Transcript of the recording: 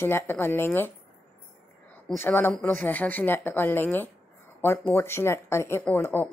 Select कर लेंगे। उसके बाद हम प्रोसेसर सिलेक्ट कर लेंगे और पोर्ट सिलेक्ट करके कोड को।